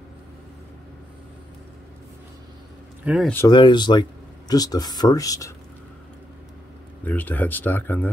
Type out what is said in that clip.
Alright, so that is like just the first. There's the headstock on